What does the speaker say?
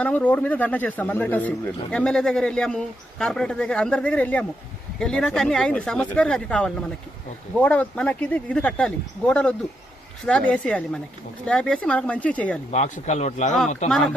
మనము రోడ్డు మీద ధర్నా చేస్తాం అందరు కలిసి. ఎమ్మెల్యే దగ్గర వెళ్ళాము, కార్పొరేటర్ దగ్గర, అందరి దగ్గర వెళ్ళాము. వెళ్ళినాక అన్ని అయింది. సమస్య గారు అది కావాలి మనకి. గోడ మనకి ఇది కట్టాలి, గోడలు వద్దు, స్లాబ్ వేసేయాలి మనకి. స్లాబ్ వేసి మనకు మంచిగా చేయాలి. బాక్స్ కల్వర్ట్ లాగా మొత్తం. మనకు.